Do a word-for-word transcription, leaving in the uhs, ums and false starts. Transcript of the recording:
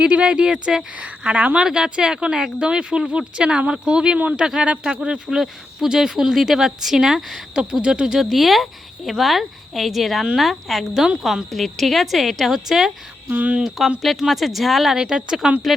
দিদিভাই দিয়েছে। আর আমার গাছে এখন একদমই ফুল ফুটছে না, আমার খুবই মনটা খারাপ, ঠাকুরের ফুলে পুজোয় ফুল দিতে পারছি না। তো পুজো টুজো দিয়ে এবার এই যে রান্না একদম কমপ্লিট, ঠিক আছে। এটা হচ্ছে কমপ্লিট মাছের ঝাল, আর এটা হচ্ছে কমপ্লিট।